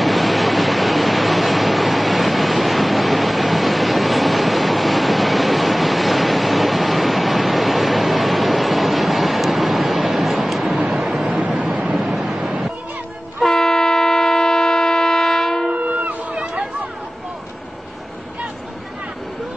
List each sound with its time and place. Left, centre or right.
0.0 s vehicle: centre
11.3 s vehicle: centre
13.5 s a sound: centre
15.7 s music: right